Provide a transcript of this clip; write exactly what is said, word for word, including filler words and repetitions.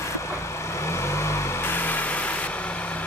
(no speech)